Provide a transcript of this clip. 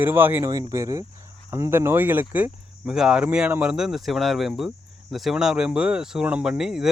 பெருவாகை நோயின்னு பேர். அந்த நோய்களுக்கு மிக அருமையான மருந்து இந்த சிவனார் வேம்பு. இந்த சிவனார் வேம்பு சூரணம் பண்ணி இதை.